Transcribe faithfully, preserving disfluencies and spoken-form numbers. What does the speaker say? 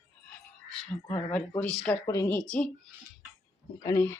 সব ঘর বাড়ি পরিষ্কার করে নিয়েছি। এখানে।